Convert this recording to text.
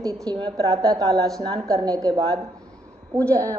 तिथि में प्रातः काल स्नान करने के बाद पूजा।